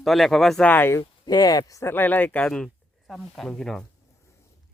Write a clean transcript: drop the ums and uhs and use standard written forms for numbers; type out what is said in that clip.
ตอนแรกเขาว่าซ้ายแพ้ไล่ๆกัน ซ้ำกัน มึงพี่น้อง